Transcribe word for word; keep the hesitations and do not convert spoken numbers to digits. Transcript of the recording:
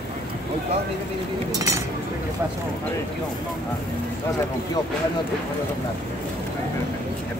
Mire, mire, mire, mire. ¿Qué pasó? Se rompió. Ah, no, se rompió. Póngale otro, póngale otro plato.